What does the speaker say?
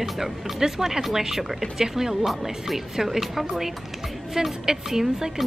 So this one has less sugar. It's definitely a lot less sweet. So it's probably, since it seems like a